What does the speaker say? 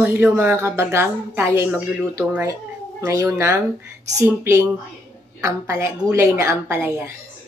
Hello mga kabagang, tayo ay magluluto ngayon ng simpleng gulay na ampalaya.